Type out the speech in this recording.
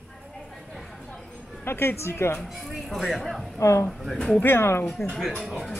它可以几个？都可以啊。哦，5片好了，5片。好。